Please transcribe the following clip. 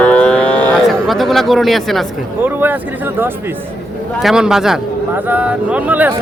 আচ্ছা, কতগুলা গরু নিয়ে আসছেন আজকে? গরু ভাই আজকে নিয়েছিলাম 10 পিস। কেমন বাজার? বাজার নর্মালে আছে।